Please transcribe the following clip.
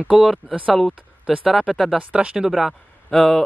Color Salute, to je stará petarda, strašně dobrá.